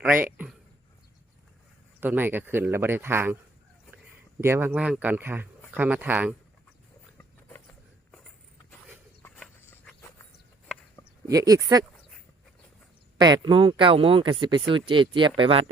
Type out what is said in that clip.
เละ ต้นไม้ก็ขึ้นแล้วบ่ได้ถาง เดี๋ยวว่างๆ ก่อนค่ะ ค่อยมาถาง เดี๋ยวอีกสัก 8 โมง 9 โมงก็สิไปสู่เจ๊เจี๊ยบไปวัด